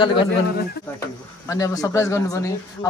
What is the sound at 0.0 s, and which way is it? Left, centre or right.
Speech, centre.